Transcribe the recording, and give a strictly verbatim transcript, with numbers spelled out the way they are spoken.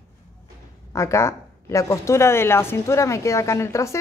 Acá la costura de la cintura me queda acá en el trasero.